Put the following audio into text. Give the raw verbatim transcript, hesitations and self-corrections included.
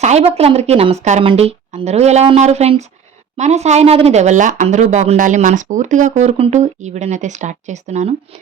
సాయి భక్తులందరికీ నమస్కారం అండి. అందరూ ఎలా ఉన్నారు ఫ్రెండ్స్? మన సాయినాథుని దయవల్ల అందరూ బాగుండాలని మనస్ఫూర్తిగా కోరుకుంటూ ఈ వీడియోనైతే స్టార్ట్ చేస్తున్నాను.